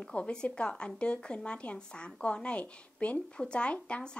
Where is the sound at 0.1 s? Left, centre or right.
Centre.